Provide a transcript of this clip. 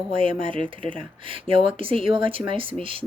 여호와의 말을 들으라. 여호와께서 이와 같이 말씀이시니라.